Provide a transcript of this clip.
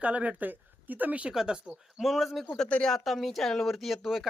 शिकायला भेटतंय तिथं मी शिकत असतो. म्हणूनच मी कुठंतरी आता मी चॅनलवरती येतोय.